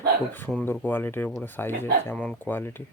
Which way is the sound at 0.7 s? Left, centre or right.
Left.